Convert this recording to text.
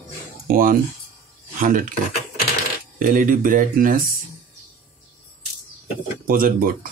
100K LED brightness project board.